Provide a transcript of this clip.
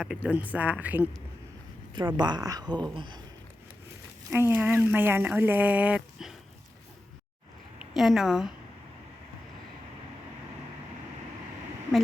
Malapit doon sa aking trabaho. Ayan, maya na ulit. Yan oh. May